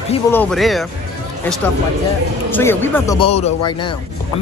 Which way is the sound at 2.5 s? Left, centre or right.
Centre.